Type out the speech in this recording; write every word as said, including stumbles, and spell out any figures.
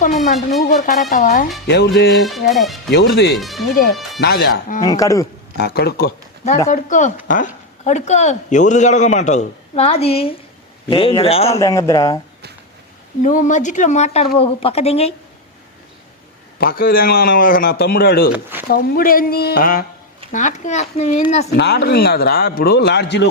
పని ఉందంట, నువ్వు కూడా కడతావా? ఎవరిది? ఏడే. ఎవరిది? నీదే. నాదా? ఉమ్, కడుగు. ఆ, కడుక్కో. దా కడుక్కో. ఆ? కడుక్కో. ఎవరిది కడగమంటావు? నాది. ఏందిరా? ఎగస్ట్రాలు దెంగద్దురా. నువ్వు మధ్యలో మాట్లాడబోకు, పక్క దింగై. పక్కకు తెంగ నా తమ్ముడాడు. తమ్ముడు ఏంది? ఆ? నాటకం వేస్తున్నావు ఏంది అసలు? నాటకం కాదురా, ఇప్పుడు లాడ్జీలో.